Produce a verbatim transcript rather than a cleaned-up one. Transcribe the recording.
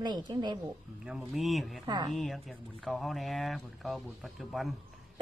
เลขจังไดบุ อืมยังบ่มีเฮ็ดบ่มียังเทียบุญเก่าเฮาแหน่บุญเก่าบุญปัจจุบัน